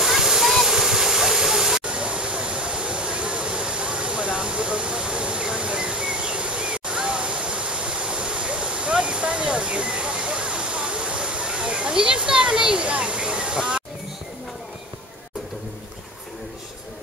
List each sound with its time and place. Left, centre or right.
0.0 s waterfall: centre